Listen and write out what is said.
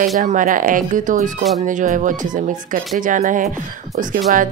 हमारा एग, तो इसको हमने जो है वो अच्छे से मिक्स करते जाना है। उसके बाद।